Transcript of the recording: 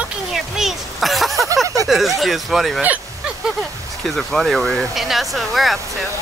Joking here, please. This kid's funny, man. These kids are funny over here. He knows what we're up to.